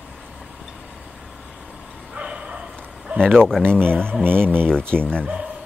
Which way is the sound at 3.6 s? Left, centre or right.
Right.